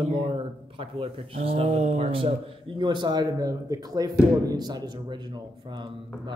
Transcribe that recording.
The more popular pictures and stuff in the park. So you can go inside, and the clay floor on the inside is original from about